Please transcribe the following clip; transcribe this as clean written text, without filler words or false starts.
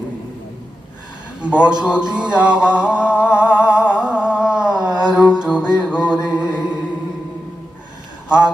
বসতি আবার উঠবে গড়ে।